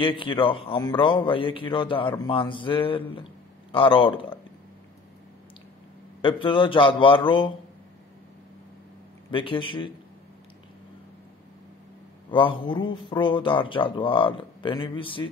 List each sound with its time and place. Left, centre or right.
0.0 s speech: left
6.2 s speech: left
9.3 s speech: left
12.3 s speech: left